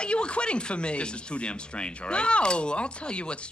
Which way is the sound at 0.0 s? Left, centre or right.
Left.